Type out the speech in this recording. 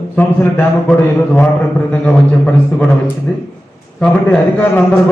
Somasila dam కూడా ఈరోజు water విపరీతంగా వచ్చే పరిస్థితి కూడా వచ్చింది. కాబట్టి అధికారులందరూ.